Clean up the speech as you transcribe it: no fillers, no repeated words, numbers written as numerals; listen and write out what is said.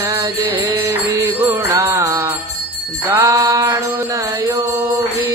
जे विगुणा जाणून योगी.